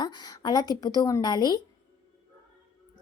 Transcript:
అలా తిప్పుతూ ఉండాలి.